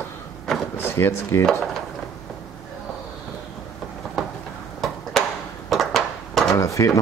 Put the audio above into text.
Ob es jetzt geht. Ja, da fehlt noch.